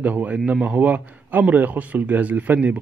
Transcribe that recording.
وإنما هو أمر يخص الجهاز الفني.